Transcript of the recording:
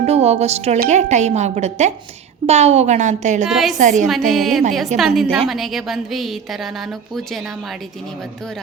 ಹೋಗೋಷ್ಟ್ರೊಳಗೆ time ಆಗಿಬಿಡುತ್ತೆ, ಬಾ ಹೋಗೋಣ ಅಂತ ಹೇಳಿದ್ರು. ಸರಿ ಅಂತ ಹೇಳಿ ಮನೆಗೆ ಬಂದೆ. ದೇವಸ್ಥಾನದಿಂದ ಮನೆಗೆ ಬಂದ್ವಿ. ಈ ಥರ ನಾನು ಪೂಜೆನ ಮಾಡಿದ್ದೀನಿ ಇವತ್ತು.